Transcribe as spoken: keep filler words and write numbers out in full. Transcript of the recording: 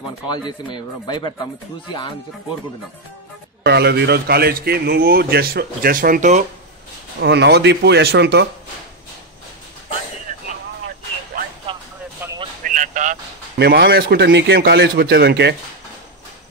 మనం కాల్ చేసి మేము ఎవరైనా భయపెడతాము, చూసి ఆనందించి కోరుకుంటున్నాం. రాలేదు ఈరోజు కాలేజ్కి నువ్వు జశ్వ జశ్వంత్, నవదీపు, యశ్వంత్. మీ మామ వేసుకుంటే నీకేం కాలేజీకి వచ్చేదానికే?